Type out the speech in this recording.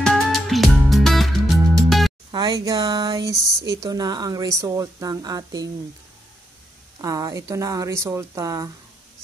Hi guys, ito na ang result ng ating, ito na ang resulta.